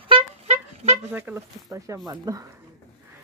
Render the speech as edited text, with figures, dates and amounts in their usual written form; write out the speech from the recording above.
No pensé que los está llamando.